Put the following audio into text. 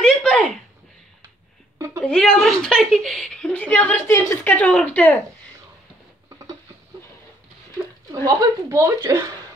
Един, бе! Един я връщай! Един я връщай, че скачам върху тебе. Лапай по повече.